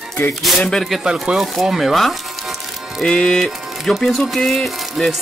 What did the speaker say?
Que quieren ver qué tal juego, cómo me va. Yo pienso que les